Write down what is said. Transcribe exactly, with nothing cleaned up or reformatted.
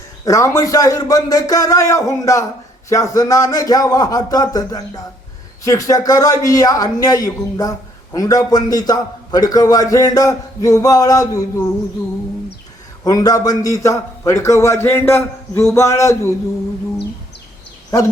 रामशाहीर बंद कराया हुंडा, शासनानं घ्यावा हातात दंडा, शिक्षा करावी या अन्यायी गुंडा, हुंडा बंदीचा फडकवा झेंडा, जुबाळा जुजू जू. हुंडा बंदीचा फडकवा झेंडा, जुबाळा जुजू जू.